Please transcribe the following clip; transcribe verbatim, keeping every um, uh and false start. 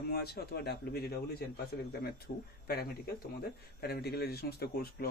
আছে অথবা WB JW জেনপাসের এক্সামের থ্রু প্যারামেডিক্যাল তোমাদের প্যারামেডিক্যালের যে সমস্ত কোর্সগুলো।